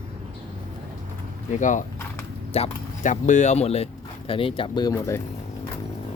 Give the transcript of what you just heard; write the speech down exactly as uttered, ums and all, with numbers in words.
นี่ก็ จับจับเบอร์เอาหมดเลยแถวนี้จับเบอร์หมดเลย